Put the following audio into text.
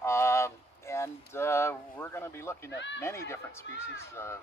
And we're going to be looking at many different species.